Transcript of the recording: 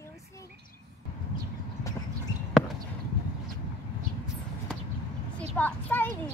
星。是博西。